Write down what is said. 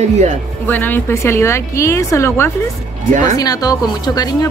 Bueno, mi especialidad aquí son los waffles. Se cocina todo con mucho cariño.